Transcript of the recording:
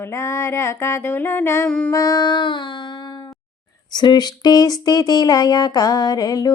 కదులునమ్మా. సృష్టి స్థితి లయకారులు.